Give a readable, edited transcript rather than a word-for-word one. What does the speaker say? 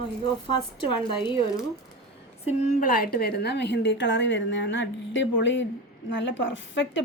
നോക്കിക്കോ, first one ഈ ഒരു സിമ്പിളായിട്ട് വരുന്ന മെഹന്തി കളറിൽ വരുന്നതാണ്. അടിപൊളി, നല്ല പെർഫെക്റ്റ്.